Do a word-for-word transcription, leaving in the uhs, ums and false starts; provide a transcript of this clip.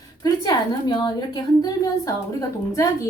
그렇지 않으면 이렇게 흔들면서 우리가 동작이